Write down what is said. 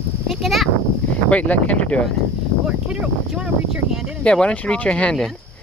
Pick it up. Wait, let Kendra do it. Or Kendra, do you want to reach your hand in? Yeah, why don't you reach your hand in?